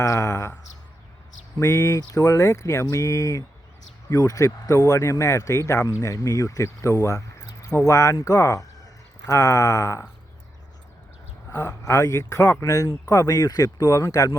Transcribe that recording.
มีตัวเล็กเนี่ยมี อยู่10ตัวเนี่ยแม่สีดำเนี่ยมีอยู่10ตัวเมื่อวานก็ เอาอีกคลอกหนึ่งก็มีอยู่10ตัวเหมือนกัน